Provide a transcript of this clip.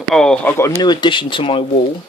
Oh, I've got a new addition to my wall.